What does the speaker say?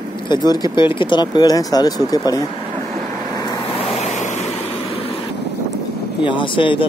खजूर के पेड़ की तरह पेड़ हैं, सारे सूखे पड़े हैं। यहाँ से इधर।